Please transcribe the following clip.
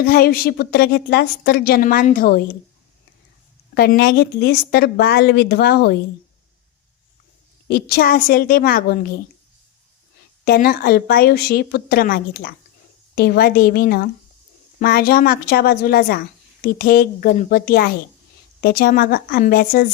दीर्घायुषी पुत्र घेतलास तर जन्मांध होईल, कन्या घेतलीस तर बालविधवा होईल. इच्छा असेल ते मागून घे. त्यानं अल्पायुषी पुत्र मागितला. तेव्हा देवीनं, माझ्या मागच्या बाजूला जा, तिथे एक गणपती आहे, त्याच्या मागं आंब्याचं.